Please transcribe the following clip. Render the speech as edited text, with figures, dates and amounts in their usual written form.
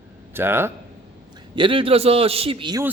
자, 예를 들어서 12온.